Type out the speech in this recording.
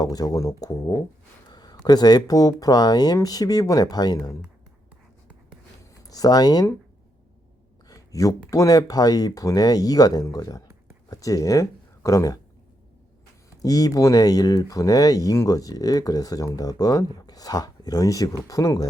라고 적어놓고, 그래서 f prime 12분의 파이는 사인 6분의 파이 분의 2가 되는 거잖아. 맞지? 그러면 2분의 1분의 2인 거지. 그래서 정답은 이렇게 4. 이런 식으로 푸는 거야.